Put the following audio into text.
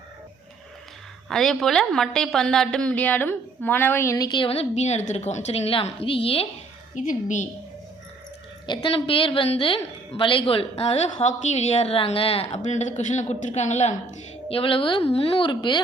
அதே போல் மட்டை பந்தாட்டம் விளையாடும் மாணவர் எண்ணிக்கையை வந்து பின்னு எடுத்திருக்கோம். சரிங்களா? இது ஏ, இது பி. எத்தனை பேர் வந்து வளைகோல், அதாவது ஹாக்கி விளையாடுறாங்க அப்படின்றது கொஷனில் கொடுத்துருக்காங்களா? எவ்வளவு? 300 பேர்.